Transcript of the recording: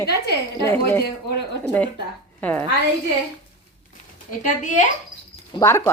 ঠিক আছে, এটা ওই যে ওর ছোটটা। হ্যাঁ। আর এই যে এটা দিয়ে বার কর।